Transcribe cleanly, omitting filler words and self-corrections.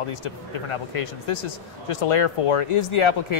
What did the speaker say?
All these different applications. This is just a layer 4. Is the application